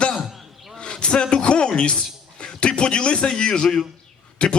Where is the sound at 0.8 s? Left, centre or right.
Left.